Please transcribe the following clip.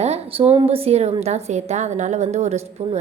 சோம்பு சீரகம் தான் சேர்த்தேன். அதனால் வந்து ஒரு ஸ்பூன்.